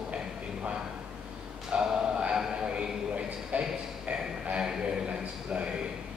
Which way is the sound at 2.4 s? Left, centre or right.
Centre.